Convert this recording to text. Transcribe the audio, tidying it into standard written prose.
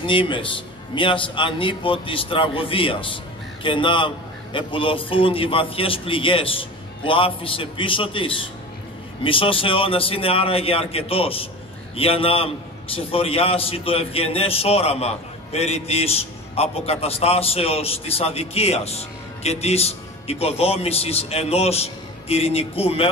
Μνήμες μιας ανίποτης τραγωδίας και να επουλωθούν οι βαθιές πληγές που άφησε πίσω της. Μισός αιώνας είναι άραγε αρκετός για να ξεθοριάσει το ευγενές όραμα περί της αποκαταστάσεως της αδικίας και της οικοδόμησης ενός ειρηνικού.